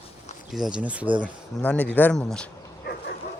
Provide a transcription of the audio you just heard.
Güzelce sulayalım. Bunlar ne, biber mi bunlar?